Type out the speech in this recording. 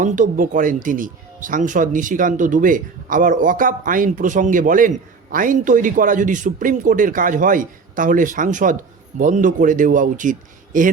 মন্তব্য করেন তিনি। সাংসদ নিশিকান্ত দুবে আবার ওয়াকফ আইন প্রসঙ্গে বলেন, আইন তৈরি করা যদি সুপ্রিম কোর্টের কাজ হয় তাহলে সাংসদ বন্ধ করে দেওয়া উচিত। এহেন।